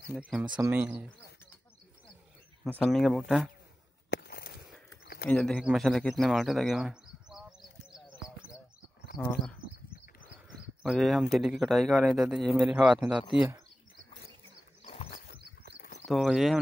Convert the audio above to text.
देखिए मौसमी है, ये मौसमी का बूटा है। इधर देखिए माशाअल्लाह कितने माल्टे लगे हुए हैं। और ये हम तिली की कटाई कर रहे थे, ये मेरे हाथ में दाती है। तो ये हम।